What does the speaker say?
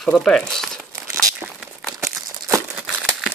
For the best.